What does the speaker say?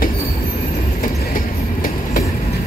(no speech)